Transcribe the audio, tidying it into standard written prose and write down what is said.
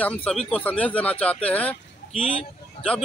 हम सभी को संदेश देना चाहते हैं कि जब।